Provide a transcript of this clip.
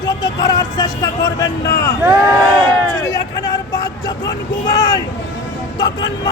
করার চেষ্টা করবেন না। চিড়িয়াখানার বাঘ যখন ঘুমায় তখন।